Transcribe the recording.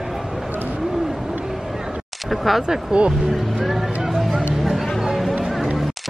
The clouds are cool.